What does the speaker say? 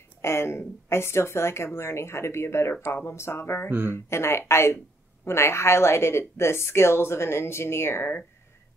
And I still feel like I'm learning how to be a better problem solver. And I when I highlighted the skills of an engineer,